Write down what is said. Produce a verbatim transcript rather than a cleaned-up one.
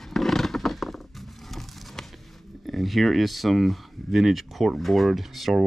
And here is some vintage corkboard Star Wars.